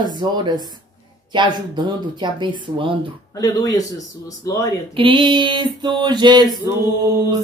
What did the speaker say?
Horas te ajudando, te abençoando. Aleluia, Jesus. Glória a Deus. Cristo Jesus.